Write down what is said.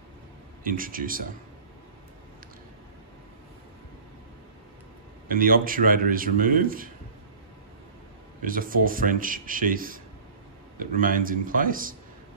introducer. When the obturator is removed, there's a 4 French sheath that remains in place.